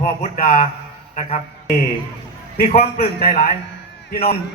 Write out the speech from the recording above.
พ่อบุตรดานะครับนี่มีความปลื้มใจหลายพี่น้อง